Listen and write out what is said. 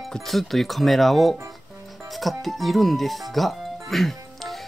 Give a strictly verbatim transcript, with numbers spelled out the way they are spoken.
ツーというカメラを使っているんですが。